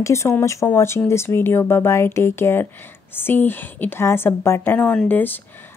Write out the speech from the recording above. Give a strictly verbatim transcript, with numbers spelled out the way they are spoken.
Thank you so much for watching this video. Bye bye, take care. See, it has a button on this.